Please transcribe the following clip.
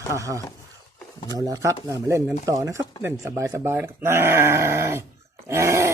ฮ่าฮ่า เอาละครับมาเล่นกันต่อนะครับ เล่นสบายๆนะครับ